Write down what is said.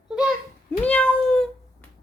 Miaou.